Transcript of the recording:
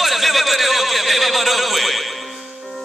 Viva karaoke, viva Baroque!